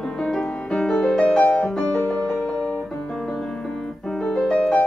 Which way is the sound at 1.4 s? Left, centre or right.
Centre.